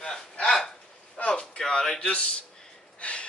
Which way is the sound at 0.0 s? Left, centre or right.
Centre.